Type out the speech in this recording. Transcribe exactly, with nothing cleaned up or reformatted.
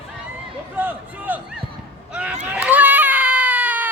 우와!